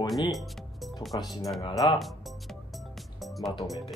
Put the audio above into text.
に溶かしながらまとめて。